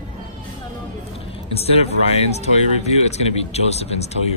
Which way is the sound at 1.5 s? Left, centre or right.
Left.